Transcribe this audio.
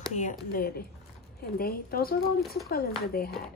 Clear lid. And those are the only two colors that they had.